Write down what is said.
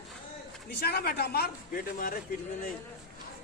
निशाना बैठा मार। पेट मारे, पीठ में नहीं।